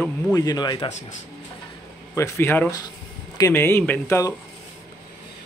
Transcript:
Muy lleno de aetasias. Pues fijaros que me he inventado.